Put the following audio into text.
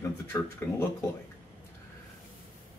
Of the church going to look like?